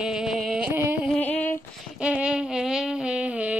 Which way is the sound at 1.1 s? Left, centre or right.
Left.